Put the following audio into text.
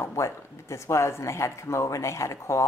What this was, and they had to come over and they had to call.